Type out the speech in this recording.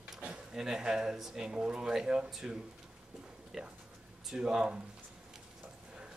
And it has a motor right here to.